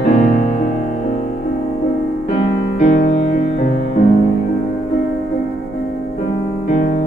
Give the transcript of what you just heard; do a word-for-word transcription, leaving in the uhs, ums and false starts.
(no speech)